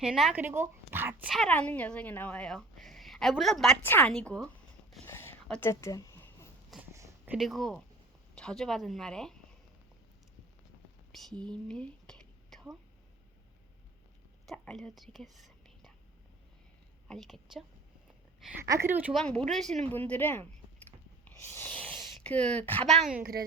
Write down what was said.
베나 그리고 바차라는 녀석이 나와요. 아, 물론 마차 아니고 어쨌든. 그리고 저주받은 날에 비밀 캐릭터 딱 알려드리겠습니다. 아시겠죠? 아, 그리고 조방 모르시는 분들은 그 가방 그려.